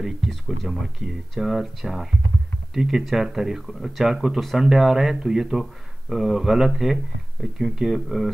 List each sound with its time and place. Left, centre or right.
0.0 s speech: centre